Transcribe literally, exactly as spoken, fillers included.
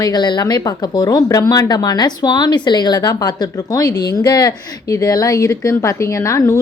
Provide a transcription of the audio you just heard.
எல்லாமே பார்க்க போகிறோம். பிரம்மாண்டமான சுவாமி சிலைகளை தான் பார்த்துட்ருக்கோம். இது எங்கே இதெல்லாம் இருக்குன்னு பார்த்தீங்கன்னா நூறு.